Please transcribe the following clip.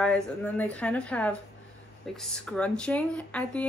And then they kind of have like scrunching at the